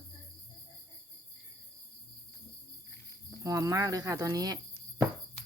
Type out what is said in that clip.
หอมมากเลยค่ะตอนนี้